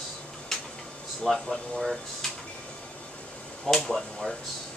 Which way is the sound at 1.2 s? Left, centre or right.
Centre.